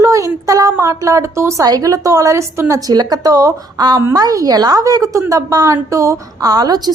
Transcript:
ఇంతలా మాట్లాడుతూ సైగలతో అలరిస్తున్న చిలకతో ఆ అమ్మాయి ఎలా వేగుతుందబ్బా అంటూ ఆలోచిస్తూ.